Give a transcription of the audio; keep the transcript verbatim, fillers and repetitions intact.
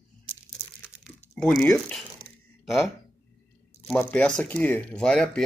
Bonito, tá? Uma peça que vale a pena.